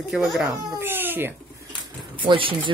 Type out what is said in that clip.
Килограмм. Вообще. Очень дешево.